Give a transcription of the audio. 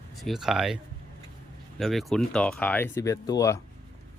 ซื้อขาย แล้วไปขุนต่อขาย11ตัว